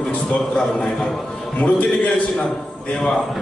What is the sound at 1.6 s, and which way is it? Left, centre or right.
Speech, left.